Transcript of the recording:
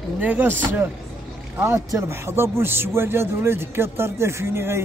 Nniɣ-as, ɛad trebḥeḍ a bu sswal-ad ula d kkaṭar dafini.